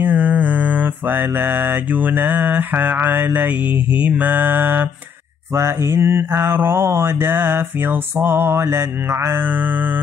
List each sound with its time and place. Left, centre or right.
0.0 s mantra: right
5.5 s mantra: right